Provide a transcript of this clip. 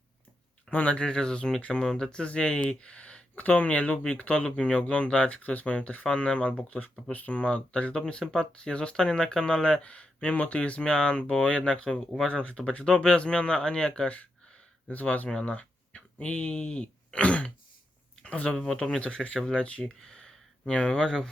Mam nadzieję, że zrozumiecie moją decyzję i kto mnie lubi, kto lubi mnie oglądać, kto jest moim też fanem, albo ktoś po prostu ma też do mnie sympatię, zostanie na kanale mimo tych zmian, bo jednak to uważam, że to będzie dobra zmiana, a nie jakaś zła zmiana. I prawdopodobnie coś jeszcze wleci. Nie wiem, może.